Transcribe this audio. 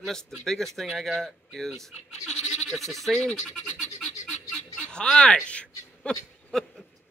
The biggest thing I got is it's the same. Hush!